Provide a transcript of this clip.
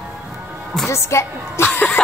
Just get.